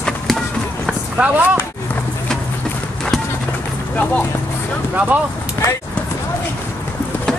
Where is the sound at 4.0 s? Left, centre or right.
Centre.